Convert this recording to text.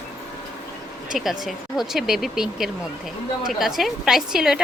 ঠিক আছে, হচ্ছে বেবি পিঙ্কের মধ্যে, ঠিক আছে। প্রাইস ছিল এটা।